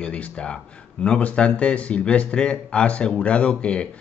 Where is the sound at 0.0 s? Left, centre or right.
Left.